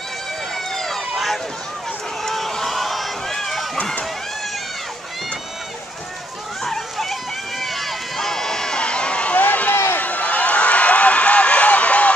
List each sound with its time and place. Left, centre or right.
0.7 s run: centre
6.6 s run: centre; by 9.8 s left
9.9 s a sound: left